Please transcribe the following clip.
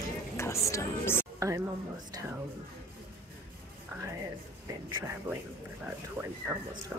Customs. I'm almost home. I've been traveling for about 20, almost